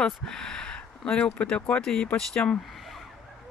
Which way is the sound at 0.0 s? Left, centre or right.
Centre.